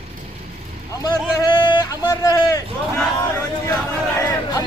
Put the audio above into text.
अमर रहे, अमर रहे.